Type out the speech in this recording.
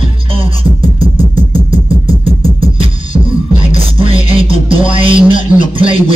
Like a sprained ankle, boy, ain't nothing to play with.